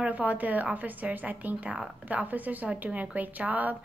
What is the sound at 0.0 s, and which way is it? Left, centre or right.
A woman's voice, right.